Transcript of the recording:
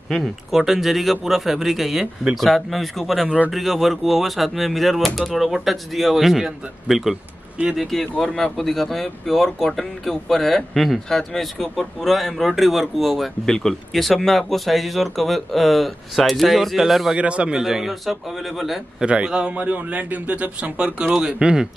Cotton जरी का पूरा fabric है ये। बिल्कुल। साथ में इसके ऊपर एम्ब्रॉयडरी का वर्क हुआ हुआ है, साथ में मिरर वर्क का थोड़ा बहुत टच दिया हुआ है इसके अंदर। बिल्कुल। ये देखिए एक और मैं आपको दिखाता हूँ, ये प्योर कॉटन के ऊपर है, साथ में इसके ऊपर पूरा एम्ब्रॉयडरी वर्क हुआ हुआ है। बिल्कुल। ये सब में आपको साइजेस और कवर साइजेस और कलर वगैरह सब मिल जाएंगे, सब अवेलेबल है। राइट। आप हमारी ऑनलाइन टीम से जब संपर्क करोगे।